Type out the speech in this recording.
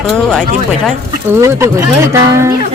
เออ ไอติมกล้วยไข่ เออ ตัวกล้วยไข่ตา